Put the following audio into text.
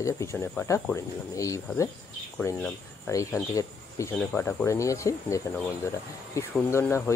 থেকে পিছনে পাটা করে নিলাম, এইভাবে করে নিলাম। আর এইখান থেকে পিছনে পাটা করে নিয়েছি। দেখে নাও বন্ধুরা, কি সুন্দর না।